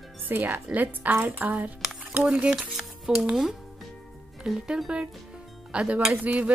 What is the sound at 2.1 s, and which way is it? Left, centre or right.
Speech, right.